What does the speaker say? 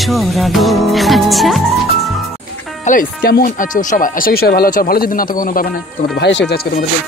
আচ্ছা। হ্যালো, কেমন আছো সবাই? আশা করি সবাই ভালো আছো। আর ভালো যদি না থাকো কোনো ব্যাপার নাই, তোমাদের ভাই এসেছে আজকে তোমাদেরকে।